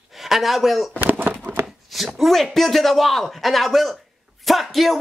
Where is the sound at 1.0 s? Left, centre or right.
Right.